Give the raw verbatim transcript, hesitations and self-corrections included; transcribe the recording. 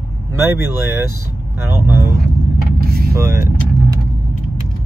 Maybe less, I don't know. But